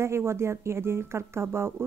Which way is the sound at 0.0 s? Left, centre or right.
Right.